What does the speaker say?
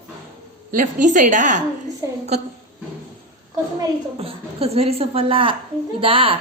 Left ಈ ಸೈಡಾ? ಕೊತ್ತಂಬರಿ ಸೊಪ್ಪು. ಕೊತ್ತಂಬರಿ ಸೊಪ್ಪಲ್ಲ, ಇದಾ?